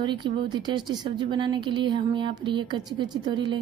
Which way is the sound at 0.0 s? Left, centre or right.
Centre.